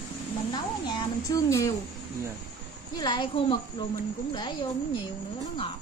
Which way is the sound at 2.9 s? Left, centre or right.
Centre.